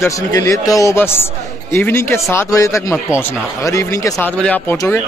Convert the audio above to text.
दर्शन के लिए तो बस इवनिंग के 7 बजे तक मत पहुंचना। अगर इवनिंग के 7 बजे आप पहुंचोगे।